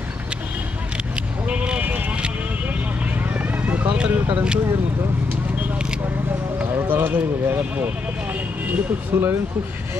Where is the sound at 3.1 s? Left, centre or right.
Right.